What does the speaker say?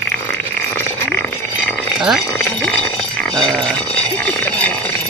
हा? हा.